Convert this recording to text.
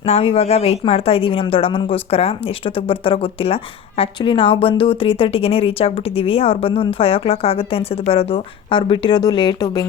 ನಾವಿವಾಗ ವೆಯ್ಟ್ ಮಾಡ್ತಾ ಇದ್ದೀವಿ ನಮ್ಮ ದೊಡ್ಡಮ್ಮನಿಗೋಸ್ಕರ. ಎಷ್ಟೊತ್ತಿಗೆ ಬರ್ತಾರೋ ಗೊತ್ತಿಲ್ಲ. ಆ್ಯಕ್ಚುಲಿ ನಾವು ಬಂದು 3:30ಗೆ ರೀಚ್ ಆಗಿಬಿಟ್ಟಿದ್ದೀವಿ. ಅವ್ರು ಬಂದು ಒಂದು 5 ಓ ಕ್ಲಾಕ್ ಆಗುತ್ತೆ ಅನ್ಸುತ್ತೆ ಬರೋದು. ಅವ್ರು ಬಿಟ್ಟಿರೋದು ಲೇಟು.